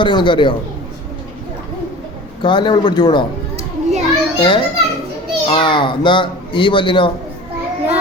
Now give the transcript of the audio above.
നിങ്ങൾക്കറിയോ? കാലിനെ നമ്മൾ പഠിച്ചു പോണോ? ഏ, ആ, എന്നാ ഈ പല്ലിനോ?